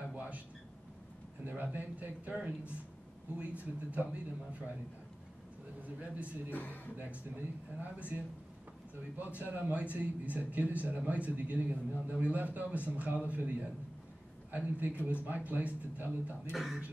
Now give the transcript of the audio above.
I washed, and the Rabbeim take turns who eats with the Talmidim on Friday night. So there was a Rebbe sitting next to me, and I was here. So we both said Hamoitzi. He said Kiddush, said Hamoitzi at the beginning of the meal, and then we left over some challah for the end. I didn't think it was my place to tell the Talmidim which